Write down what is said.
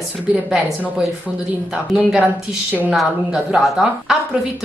Assorbire bene, sennò poi il fondotinta non garantisce una lunga durata. Approfitto.